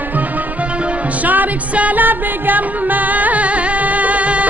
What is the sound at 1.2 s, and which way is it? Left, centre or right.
Music, right.